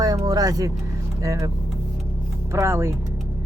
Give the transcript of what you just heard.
Разі правий.